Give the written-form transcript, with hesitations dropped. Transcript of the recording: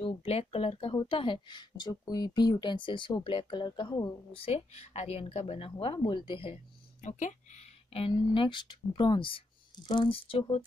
Black colour का होता है, जो कोई भी यूटेंसिल्स हो ब्लैक कलर का हो, उसे आयरन का बना हुआ बोलते हैं। Okay, and next bronze. Bronze जो होता